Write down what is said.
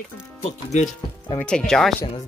Fuck you, bitch. Let me take Josh and let's.